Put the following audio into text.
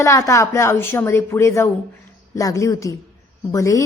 आता आपल्या आयुष्यामध्ये पुढे जाऊ लागली होती. भलेही.